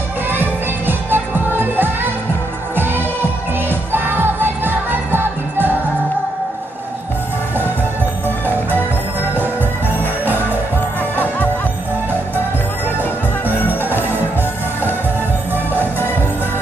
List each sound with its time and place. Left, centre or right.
0.3 s music: right
13.7 s music: right